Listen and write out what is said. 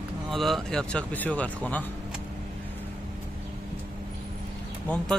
O da yapacak bir şey yok artık ona. Montaj.